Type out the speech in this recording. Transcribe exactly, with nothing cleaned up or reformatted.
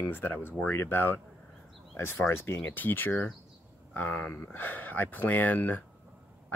That I was worried about as far as being a teacher. Um, I plan.